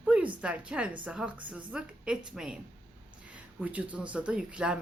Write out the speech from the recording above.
Bu yüzden kendinize haksızlık etmeyin. Vücudunuza da yüklenmeyin.